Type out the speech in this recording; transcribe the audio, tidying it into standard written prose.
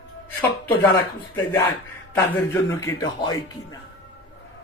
সত্য যারা খুঁজতে যায় তাদের জন্য কি এটা হয় কিনা?